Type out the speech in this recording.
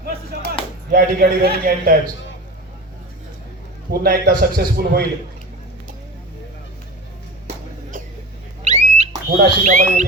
या ठिकाणी running and touch पुन्हा एकदा सक्सेसफुल होईल. गुणाची कमाई होते.